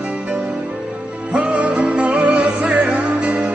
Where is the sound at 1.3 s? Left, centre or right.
Right.